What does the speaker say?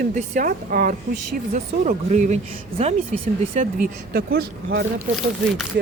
70 аркушів за 40 гривень замість 82. Також гарна пропозиція.